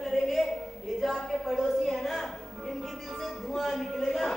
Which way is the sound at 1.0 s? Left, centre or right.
Centre.